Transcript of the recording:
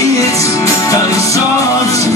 Ets tan sols.